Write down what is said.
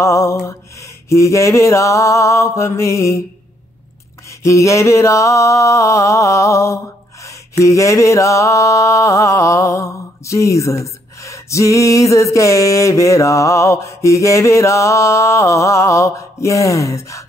He gave it all for me. He gave it all. He gave it all. Jesus. Jesus gave it all. He gave it all. Yes.